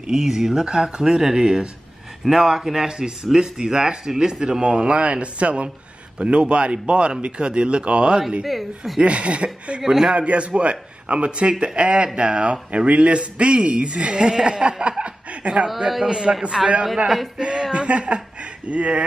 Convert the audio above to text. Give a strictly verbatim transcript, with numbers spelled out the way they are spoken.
Easy. Look how clear that is. Now I can actually list these. I actually listed them online to sell them, but nobody bought them because they look all ugly. Like this. Yeah. But now guess what? I'm gonna take the ad down and relist these. Yeah. And I bet those oh, yeah. suckers sell now. I bet they sell. Yeah.